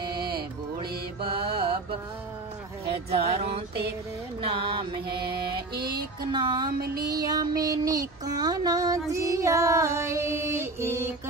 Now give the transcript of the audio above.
भोले बाबा हजारों तेरे नाम है। एक नाम लिया मैंने कान्हा जी आए, एक।